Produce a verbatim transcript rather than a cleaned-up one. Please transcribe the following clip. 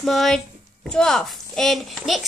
My giraffe. And next.